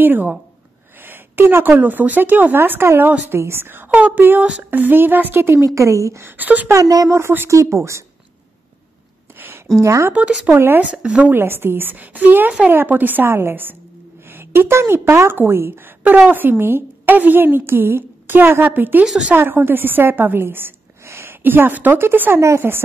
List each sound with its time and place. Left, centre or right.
0.0 s speech: right
5.8 s speech: right
6.2 s speech: right
6.7 s speech: right
7.2 s speech: right
9.8 s speech: right
10.4 s speech: right
10.9 s speech: centre
11.3 s speech: right
19.0 s speech: centre
19.3 s a woman's voice: right